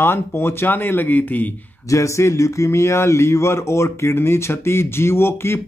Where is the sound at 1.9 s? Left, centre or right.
Left.